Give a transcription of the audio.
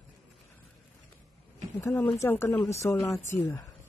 你看他们这样跟他们收垃圾了。